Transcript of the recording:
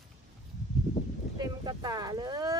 เต็มกระตาเล